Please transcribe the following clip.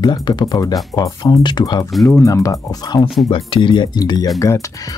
Black pepper powder were found to have low number of harmful bacteria in their gut.